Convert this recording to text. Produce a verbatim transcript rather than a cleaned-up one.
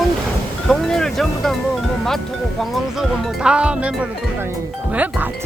동네를 전부 다 뭐 뭐 마트고 관광소고 뭐 다 맨발로 돌아다니니까. 왜 마트?